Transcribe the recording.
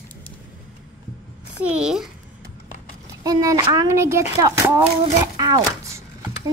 See? And then I'm gonna get all of it out.